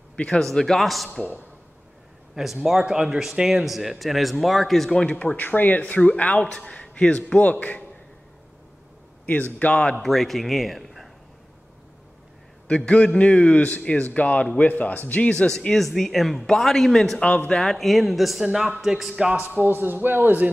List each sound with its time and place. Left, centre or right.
0.3 s speech: centre
2.3 s a man's voice: centre
5.2 s speech: left
9.2 s speech: left
9.8 s speech: centre
12.6 s speech: left
15.3 s speech: centre
19.3 s a man's voice: right